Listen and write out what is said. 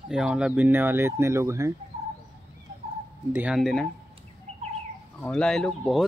ये आंवला बीनने वाले इतने लोग हैं, ध्यान देना। आंवला ये लोग बहुत।